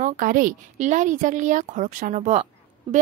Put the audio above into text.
Karwi larijakliya khoroksanobo.